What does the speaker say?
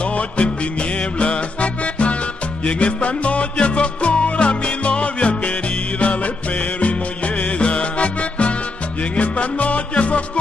Noche en tinieblas, y en esta noche oscura mi novia querida la espero y no llega. Y en esta noche oscura.